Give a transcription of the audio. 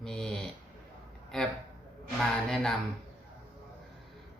มี แอปมาแนะนำ